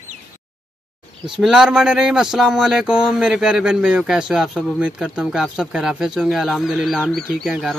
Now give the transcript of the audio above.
बिस्मिल्लाहिर्रहमानिर्रहीम। अस्सलाम वालेकुम मेरे प्यारे बहन भाइयों, कैसे हो आप सब? उम्मीद करता हूँ कि आप सब खैर आफियत होंगे। अल्हम्दुलिल्लाह हम भी ठीक हैं। घर।